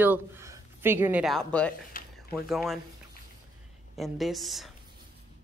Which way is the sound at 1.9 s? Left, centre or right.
Left.